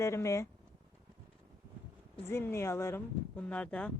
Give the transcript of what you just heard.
Zinniyalarım bunlar da.